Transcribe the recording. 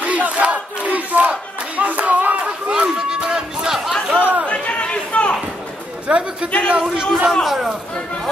Ձևը գտել է, ուրիշ մի բան արա։